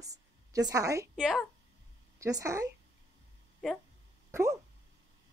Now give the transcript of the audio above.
Just hi? Yeah. Just hi? Yeah. Cool.